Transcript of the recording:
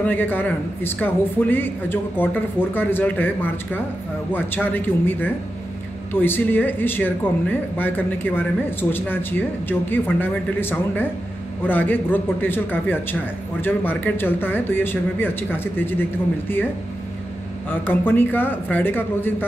के कारण इसका होपफुली जो Q4 का रिजल्ट है मार्च का, वो अच्छा आने की उम्मीद है। तो इसीलिए इस शेयर को हमने बाय करने के बारे में सोचना चाहिए, जो कि फंडामेंटली साउंड है और आगे ग्रोथ पोटेंशियल काफ़ी अच्छा है। और जब मार्केट चलता है तो ये शेयर में भी अच्छी खासी तेज़ी देखने को मिलती है। कंपनी का फ्राइडे का क्लोजिंग था।